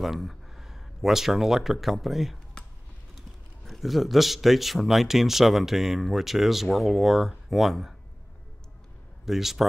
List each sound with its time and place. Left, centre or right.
0.0 s speech: centre
9.2 s speech: centre